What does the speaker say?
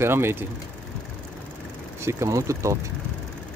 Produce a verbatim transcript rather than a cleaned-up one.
Sinceramente, fica muito top.